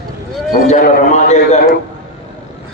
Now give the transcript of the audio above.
ముంజాల రమాదేవి గారు.